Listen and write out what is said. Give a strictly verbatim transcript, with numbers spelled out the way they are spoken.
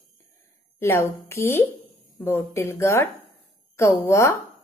Lauki, bottle gourd, കൗവ.